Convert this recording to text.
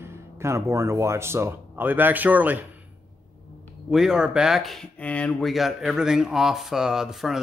Kind of boring to watch, so I'll be back shortly. We are back and we got everything off the front of